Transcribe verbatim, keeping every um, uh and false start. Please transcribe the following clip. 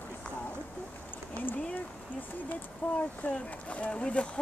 South, and there you see that part uh, uh, with the.